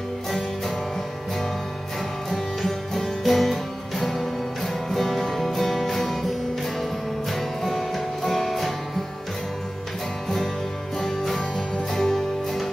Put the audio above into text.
(no speech)